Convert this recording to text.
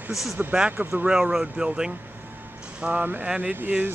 This is the back of the railroad building, and it is